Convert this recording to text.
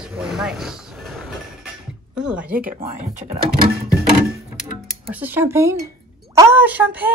It's really nice. Ooh, I did get wine. Check it out. Where's the champagne? Oh, champagne!